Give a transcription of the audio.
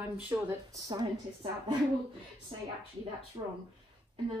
I'm sure that scientists out there will say actually that's wrong. And then